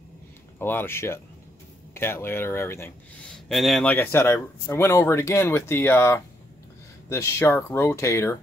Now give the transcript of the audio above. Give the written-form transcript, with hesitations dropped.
A lot of shit. Cat litter, everything. And then, like I said, I went over it again with the Shark Rotator.